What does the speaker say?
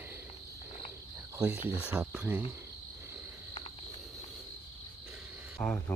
거실려서 아프네. 아, 너무.